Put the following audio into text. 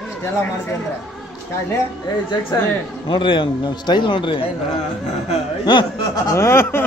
ಇಷ್ಟೆಲ್ಲ ಮಾಡ್ತೀವಿ ಅಂದ್ರೆ ನೋಡ್ರಿ ನಮ್ಮ ಸ್ಟೈಲ್ ನೋಡ್ರಿ.